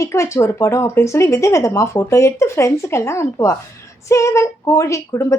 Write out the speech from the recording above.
நிற்க வச்சு ஒரு படம் அப்படின்னு சொல்லி விதவிதமாக ஃபோட்டோ எடுத்து ஃப்ரெண்ட்ஸுக்கெல்லாம் அனுப்புவாள். சேவல் கோழி குடும்ப.